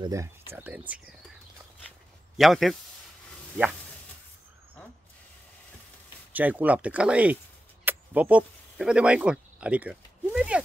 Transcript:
Vedem, fiți atenți. Ia uite! Ia! Ceai cu lapte, ca la ei. Vă pup, ne vedem mai încolo. Adică imediat.